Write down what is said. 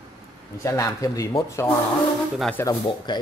Mình sẽ làm thêm remote cho nó, tức là sẽ đồng bộ cái.